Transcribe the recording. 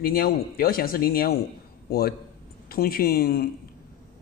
0.5，表显示0.5，我通讯。